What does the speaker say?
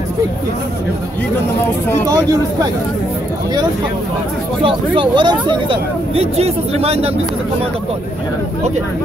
Speak, please. You've done the most talking. With all due respect. We are not. So what I'm saying is that did Jesus remind them this is a command of God? Okay.